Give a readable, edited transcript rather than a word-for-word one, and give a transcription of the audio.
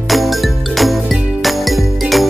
(no speech)